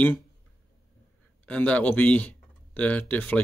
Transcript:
And that will be the deflection.